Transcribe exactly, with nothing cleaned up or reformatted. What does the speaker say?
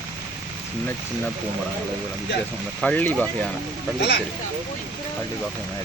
சின்ன சின்ன பூ மரங்கள், இதெல்லாம் வித்தியாசம். அந்த கள்ளி வகையான கள்ளி செடி, கள்ளி வகை மாதிரி.